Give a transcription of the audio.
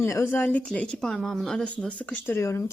Özellikle iki parmağımın arasında sıkıştırıyorum.